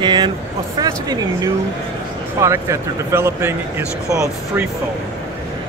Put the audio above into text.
And a fascinating new product that they're developing is called Freefoam.